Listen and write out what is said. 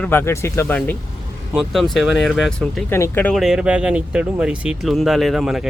Bucket సీట్ల బండి, మొత్తం 7 ఎయిర్ బ్యాగ్స్ ఉంటాయి. కానీ ఇక్కడ కూడా ఎయిర్ బ్యాగ్ అని ఇస్తాడు, మరి సీట్లు ఉందా లేదా మనకి.